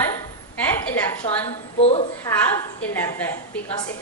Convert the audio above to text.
And electron both have 11 because it